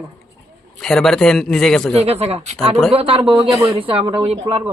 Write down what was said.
হের বাড়িতে নিজে গেছে গা? ঠিক আছে গা। আর তারপরে? তার বউ গিয়ে বই রয়েছে, আমরা ওই ফ্লার।